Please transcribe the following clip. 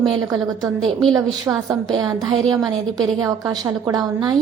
మేలు కలుగుతుంది. మీలో విశ్వాసం, ధైర్యం అనేది పెరిగే అవకాశాలు కూడా ఉన్నాయి.